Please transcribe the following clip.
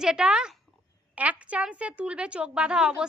যেটা এক চান্সে তুলবে চোখ বাঁধা অবস্থা।